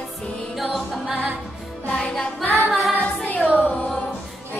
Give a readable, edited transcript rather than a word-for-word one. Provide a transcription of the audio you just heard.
Sino ka man, may nagmamahal sa'yo.